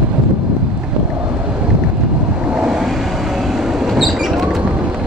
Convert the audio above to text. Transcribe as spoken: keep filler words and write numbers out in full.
(no speech)